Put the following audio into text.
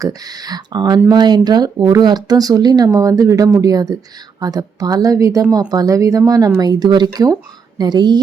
ஆன்மா என்றால் ஒரு அர்த்தம் சொல்லி நம்ம வந்து விட முடியாது. அதை பல விதமாக நம்ம இது வரைக்கும் நிறைய.